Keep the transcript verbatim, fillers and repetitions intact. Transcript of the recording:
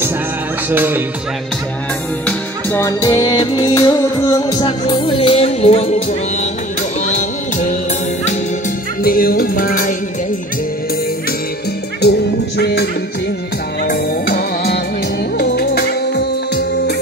Xa rồi chàng trai, còn em yêu thương sắc lên muôn quang quang hời. Nếu mai đây về cũng trên chuyến tàu hoàng hôn.